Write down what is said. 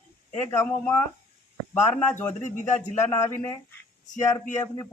એ ગામોમાં બહારના ચૌધરી બીજા જિલ્લાના આવીને સીઆરપીએફની.